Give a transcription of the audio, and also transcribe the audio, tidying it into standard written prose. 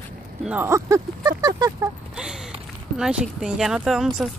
No. No, chiquitín, ya no te vamos a